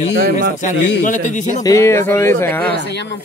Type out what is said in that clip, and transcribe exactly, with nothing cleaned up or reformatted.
Sí, no le estoy diciendo. Sí, eso dicen, ajá. Se llaman.